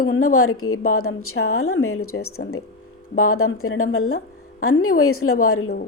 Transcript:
ఉన్నవారికి బాదం చాలా మేలు చేస్తుంది. బాదం తినడం వల్ల అన్ని వయసుల వారిలో.